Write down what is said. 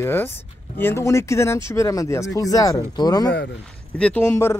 Endi 12 dan ham tushib beraman deyapsiz. Pul zaril, to'g'rimi? Где-то 11.